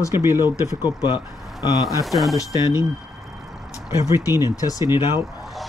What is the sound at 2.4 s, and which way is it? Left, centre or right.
Speech, left.